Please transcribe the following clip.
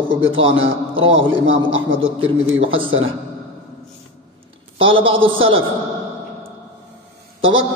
بطانا. رواه الإمام أحمد والترمذي وحسنه. قال بعض السلف: